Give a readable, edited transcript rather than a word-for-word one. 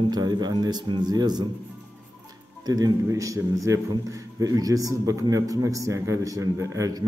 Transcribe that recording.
Tarihi ve anne isminizi yazın. Dediğim gibi işleminizi yapın ve ücretsiz bakım yaptırmak isteyen kardeşlerim de Ercüment.